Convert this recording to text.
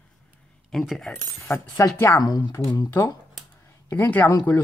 Saltiamo un punto ed entriamo in quello.